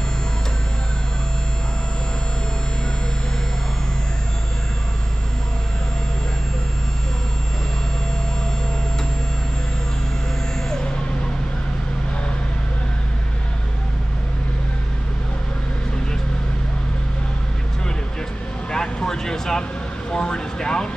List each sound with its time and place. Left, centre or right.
18.7 s vehicle: centre